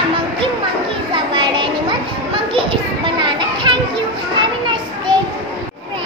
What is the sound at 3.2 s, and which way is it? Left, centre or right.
Children playing, centre.